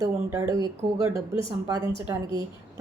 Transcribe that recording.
ఉంటాడు. ఎక్కువగా డబ్బులు సంపాదించడానికి.